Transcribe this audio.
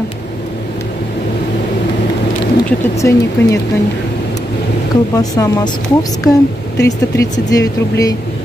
Ну, что-то ценника нет на них. Колбаса московская 339 рублей.